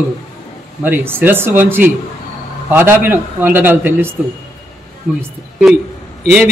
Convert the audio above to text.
మరి శిరస్సు వంచి పాదాభివందనాలు చెల్లిస్తూ ముగిస్తూ. ఏ.